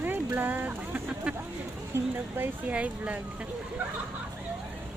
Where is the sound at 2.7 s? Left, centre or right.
Centre.